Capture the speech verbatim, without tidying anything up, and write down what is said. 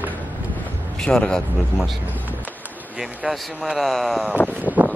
Πιο αργά την προετοιμασία. Γενικά σήμερα.